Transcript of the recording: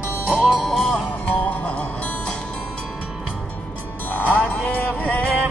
For one moment, I give.